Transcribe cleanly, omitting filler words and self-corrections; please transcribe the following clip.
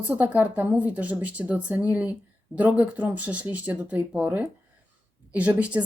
Co ta karta mówi, to żebyście docenili drogę, którą przeszliście do tej pory i żebyście